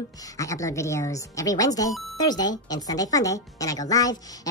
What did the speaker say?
I upload videos every Wednesday, Thursday, and Sunday Funday, and I go live.